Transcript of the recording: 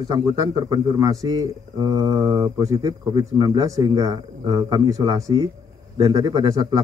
Bersangkutan terkonfirmasi positif COVID-19 sehingga kami isolasi, dan tadi pada saat